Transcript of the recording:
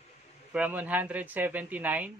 From 179.